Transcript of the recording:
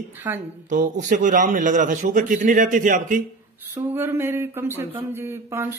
हाँ जी। तो उससे कोई आराम नहीं लग रहा था। शुगर कितनी रहती थी आपकी? शुगर मेरी कम से कम जी 500।